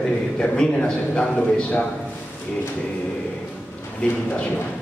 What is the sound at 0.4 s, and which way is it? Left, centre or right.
A man's voice, centre.